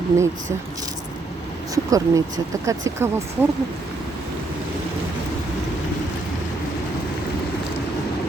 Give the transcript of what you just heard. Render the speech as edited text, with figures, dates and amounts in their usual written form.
Цукорниця. Така цікава форма.